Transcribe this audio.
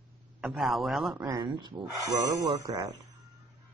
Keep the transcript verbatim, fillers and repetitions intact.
of how well it runs World of Warcraft.